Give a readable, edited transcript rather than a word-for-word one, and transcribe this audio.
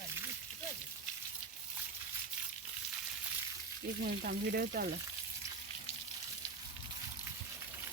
एक मिनिट थांब, व्हिडिओ चालू आहे.